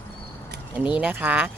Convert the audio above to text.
อันนี้นะคะ